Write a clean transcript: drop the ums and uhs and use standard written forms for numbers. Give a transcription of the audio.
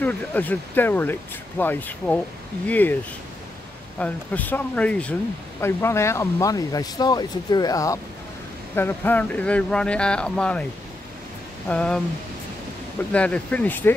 Stood as a derelict place for years, and for some reason they run out of money. They started to do it up, then apparently they run it out of money. But now they've finished it.